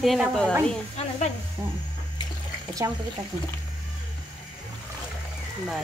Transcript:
Tiene todavía. Ah, en el baño. Sí. Echa un poquito aquí. Vale.